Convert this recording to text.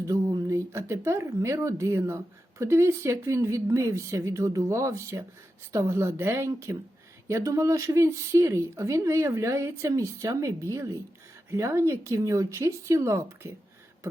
Бездомний, а тепер ми родина. Подивись, як він відмився, відгодувався, став гладеньким. Я думала, що він сірий, а він, виявляється, місцями білий. Глянь, які в нього чисті лапки.